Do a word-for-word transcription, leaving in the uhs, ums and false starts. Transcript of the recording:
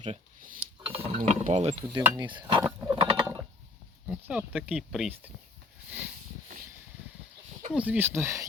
Вже не впали туди вниз. Це от такий пристрій. Ну, звісно,